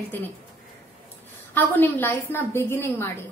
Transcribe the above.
ಹೇಳ್ತೀನಿ. ಹಾಗೂ ನಿಮ್ ಲೈಫ್ ನ ಬಿಗಿನಿಂಗ್ ಮಾಡಿ.